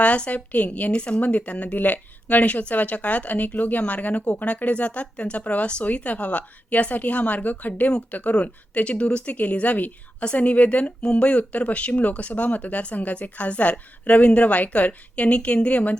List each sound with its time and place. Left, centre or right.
0.0 s a woman's voice: left